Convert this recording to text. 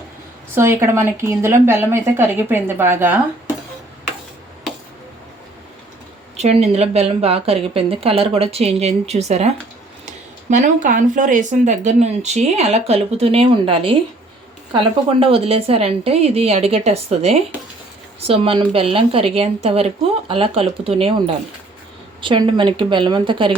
So ఇక్కడ మనకి ఇందులో బెల్లం అయితే కరిగిపోయింది బాగా. చూడండి, ఇందులో బెల్లం బాగా కరిగిపోయింది, కలర్ కూడా చేంజ్ అయింది చూసారా. మనం కార్న్ఫ్లోర్ వేసిన దగ్గర నుంచి అలా కలుపుతూనే ఉండాలి. కలపకుండా వదిలేసారంటే ఇది అడిగట్టేస్తుంది. సో మనం బెల్లం కరిగేంత వరకు అలా కలుపుతూనే ఉండాలి. చూడండి, మనకి బెల్లం అంతా కరిగి.